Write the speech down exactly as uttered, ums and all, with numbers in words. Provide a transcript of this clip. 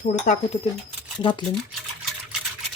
थोडं ताक होतं ते घातलं मी.